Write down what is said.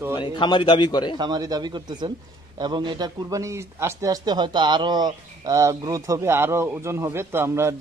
মানে খামারি দাবি করে, খামারি দাবি করতেছেন। এবং এটা কুরবানি আসতে আসতে হয়তো আরো গ্রোথ হবে, আরো ওজন হবে। তো আমরা